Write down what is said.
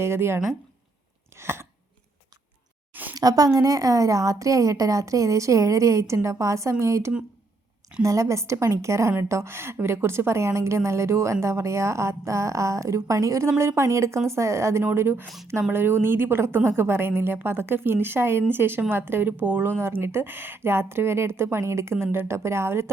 പ്രത്യേകതയാണ്. അപ്പോൾ അങ്ങനെ രാത്രിയായി കേട്ടോ. രാത്രി ഏകദേശം 7:30 ആയിട്ടുണ്ട്. അപ്പോൾ ആ സമയമായിട്ടും നല്ല ബെസ്റ്റ് പണിക്കാരാണ് കേട്ടോ. ഇവരെക്കുറിച്ച് പറയുകയാണെങ്കിൽ നല്ലൊരു എന്താ പറയുക, ഒരു പണി ഒരു നമ്മളൊരു പണിയെടുക്കുന്ന അതിനോടൊരു നമ്മളൊരു നീതി പുലർത്തുന്നൊക്കെ പറയുന്നില്ലേ. അപ്പോൾ അതൊക്കെ ഫിനിഷായതിന് ശേഷം മാത്രമേ അവർ പോവുള്ളൂ എന്ന് പറഞ്ഞിട്ട് രാത്രി വരെ എടുത്ത് പണിയെടുക്കുന്നുണ്ട് കേട്ടോ. അപ്പോൾ രാവിലെ.